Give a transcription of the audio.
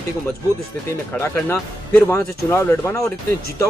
को मजबूत स्थिति में खड़ा करना, फिर वहां से चुनाव लड़वाना और इतने जीता।